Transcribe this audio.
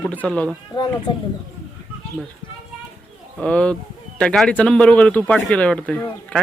कुठे चालला होता? राणा चाललेलो. बरं, त्या गाडीचा नंबर वगैरे तू पाठ केलाय वाटतंय काय?